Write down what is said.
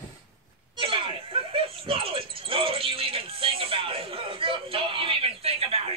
About it. Swallow it. Don't you even think about it. Don't you even think about it.